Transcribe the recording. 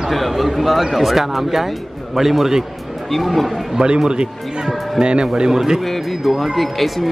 इसका नाम क्या है? बड़ी मुर्गी। बड़ी मुर्गी। नहीं नहीं, बड़ी मुर्गी। मैं अभी दोहा के एक ऐसी।